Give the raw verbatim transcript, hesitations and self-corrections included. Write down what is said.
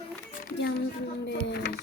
Yandım bir.